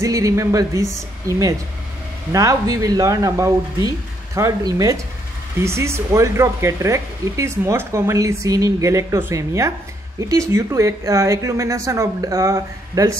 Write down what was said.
Easily remember this image. Now we will learn about the third image. This is oil drop cataract. It is most commonly seen in galactosemia. It is due to accumulation of